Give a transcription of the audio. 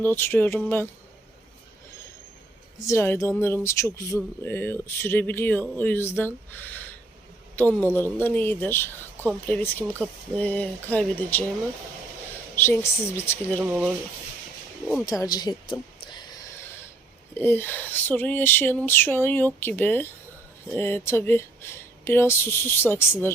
Oturuyorum ben. Zirai donlarımız çok uzun sürebiliyor. O yüzden donmalarından iyidir. Komple bitkimi kaybedeceğimi renksiz bitkilerim olur. Onu tercih ettim. Sorun yaşayanımız şu an yok gibi. Tabii biraz susuz saksılar.